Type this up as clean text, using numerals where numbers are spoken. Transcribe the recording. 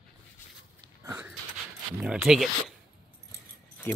I'm going to take it. Give